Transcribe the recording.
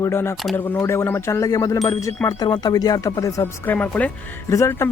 ವಿಡಿಯೋನ ಕೊನೆವರೆಗೂ ನೋಡಿ. ಹಾಗೂ ನಮ್ಮ ಚಾನಲ್ಗೆ ಮೊದಲನೇ ಬಾರಿ ವಿಸಿಟ್ ಮಾಡ್ತಾ ಇರುವಂಥ ವಿದ್ಯಾರ್ಥಿ ಪದೇ ಸಬ್ಸ್ಕ್ರೈಬ್ ಮಾಡ್ಕೊಳ್ಳಿ. ರಿಸಲ್ಟ್ನ.